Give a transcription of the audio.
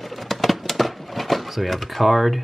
So we have a card.